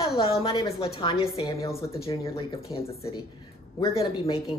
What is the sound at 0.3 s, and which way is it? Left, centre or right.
A woman's voice, centre.